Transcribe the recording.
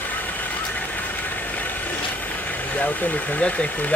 जाओ तो निकल जा चाहे कोई।